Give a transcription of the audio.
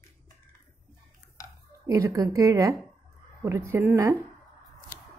இதுக்கு கீழே ஒரு சின்ன